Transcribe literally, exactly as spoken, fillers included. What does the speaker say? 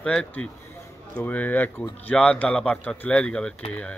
Aspetti dove, ecco, già dalla parte atletica, perché